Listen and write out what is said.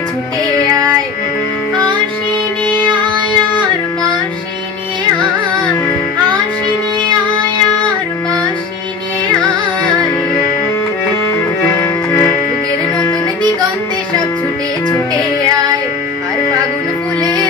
ছুটে আয়, হাসি নিয়ে আয় আর বাঁশি নিয়ে আয়, হাসি নিয়ে আয় আর বাঁশি নিয়ে আয়। যুগের নতুন দিগন্তে সব ছুটে ছুটে আয়, আর ফাগুন ফুলে।